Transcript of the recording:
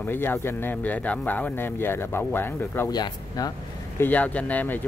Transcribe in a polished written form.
Mới giao cho anh em để đảm bảo anh em về là bảo quản được lâu dài. Đó. Khi giao cho anh em thì chúng